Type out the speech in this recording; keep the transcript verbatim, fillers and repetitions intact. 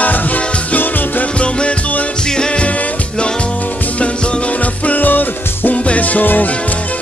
Yo no te prometo el cielo, tan solo una flor, un beso.